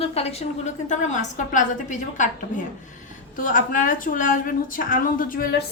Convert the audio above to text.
কালেকশনগুলো কিন্তু আমরা মাস্কট প্লাজাতে পেয়ে যাবো কাঠটা ভাইয়া। তো আপনারা চলে আসবেন হচ্ছে আনন্দ জুয়েলার্স।